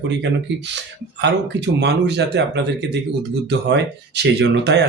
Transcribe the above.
করি, কেন কি আরও কিছু মানুষ যাতে আপনাদেরকে দেখে উদ্বুদ্ধ হয় সেই জন্য। তাই।